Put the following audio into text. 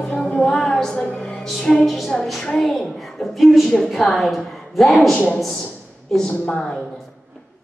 Film noirs like Strangers on a Train, the fugitive kind. Vengeance is mine.